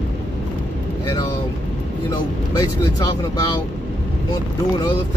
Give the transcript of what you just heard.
And, you know, basically talking about doing other